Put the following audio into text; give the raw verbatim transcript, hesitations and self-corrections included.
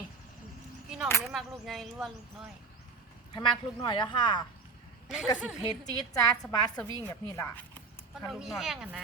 พี่น้องได้มักลูกใหญ่หรือว่าลูกน้อย ให้มากลูกหน่อยแล้วค่ะนี่กระสิเพชรจี๊ดจ๊าดสบาสสวิงแบบนี้ล่ะ มันบ่มีแห้งอะนะ